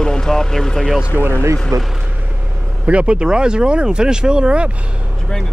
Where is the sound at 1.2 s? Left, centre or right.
Right.